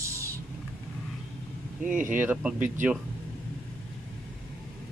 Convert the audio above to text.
Eh, hirap mag-video.